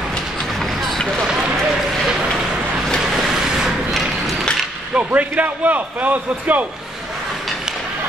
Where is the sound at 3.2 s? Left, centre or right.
Centre.